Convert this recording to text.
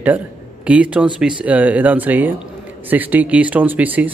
Keystone species, ایہدا آنسر ایہہ ہے 60 کی سٹون سپیشیز۔